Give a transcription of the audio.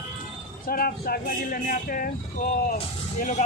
Sir, आप શાકભાજી लेने आते हैं तो ये लोग।